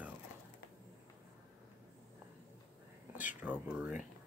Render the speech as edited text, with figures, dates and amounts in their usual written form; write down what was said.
Strawberry.